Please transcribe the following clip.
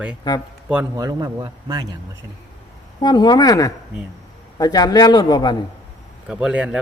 ครับ ป้อนหัวลงมาบอกว่ามาหยังว่าซั่น ป้อนหัวมาน่ะ แม่น อาจารย์แล่นรถบ่บัดนี้ ก็บ่แล่นแล้ว